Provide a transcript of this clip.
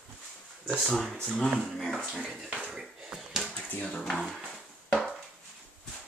This time it's not an American 1953 like the other one.